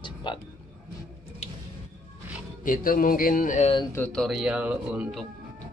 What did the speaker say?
Cepat. Itu mungkin tutorial untuk.